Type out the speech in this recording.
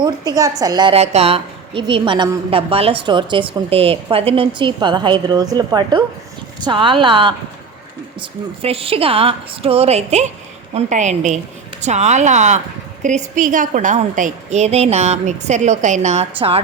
పూర్తిగా చల్లారాక ఇవి మనం డబ్బాలో స్టోర్ చేసుకుంటే 10 నుంచి 15 రోజుల పాటు చాలా ఫ్రెష్గా స్టోర్ అయితే ఉంటాయండి. చాలా క్రిస్పీగా కూడా ఉంటాయి. ఏదైనా మిక్సర్లోకైనా చాట్.